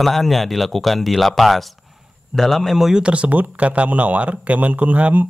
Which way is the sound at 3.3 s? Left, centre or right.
Right.